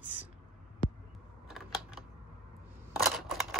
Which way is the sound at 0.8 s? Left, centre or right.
Left.